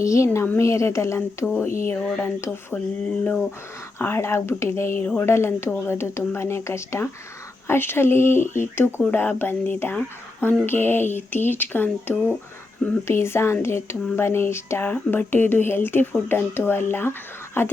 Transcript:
ಈ ನಮ್ಮ ಏರಿಯಾದಲ್ಲಂತೂ ಈ ರೋಡಂತೂ ಫುಲ್ಲು ಹಾಳಾಗ್ಬಿಟ್ಟಿದೆ. ಈ ರೋಡಲ್ಲಂತೂ ಹೋಗೋದು ತುಂಬಾ ಕಷ್ಟ. ಅಷ್ಟರಲ್ಲಿ ಇದು ಕೂಡ ಬಂದಿದ್ದ. ಅವನಿಗೆ ಇತ್ತೀಚೆಗಂತೂ ಪಿಝಾ ಅಂದರೆ ತುಂಬಾ ಇಷ್ಟ. ಬಟ್ ಇದು ಹೆಲ್ತಿ ಫುಡ್ ಅಂತೂ ಅಲ್ಲ.